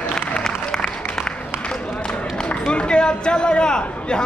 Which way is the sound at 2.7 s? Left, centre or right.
Left.